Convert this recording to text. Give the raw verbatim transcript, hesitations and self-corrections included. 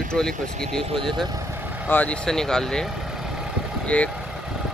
Trolley फंस गई थी, उस वजह से आज इससे निकाल रहे हैं। ये।